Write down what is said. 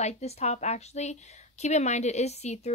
Like this top actually. Keep in mind it is see-through.